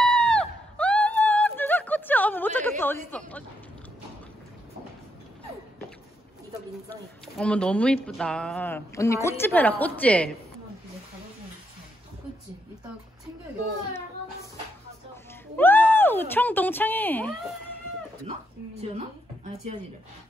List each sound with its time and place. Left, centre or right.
0.0 s a sound: centre
2.8 s speech: centre
7.3 s speech: centre
15.5 s speech: centre
18.8 s a woman's voice: centre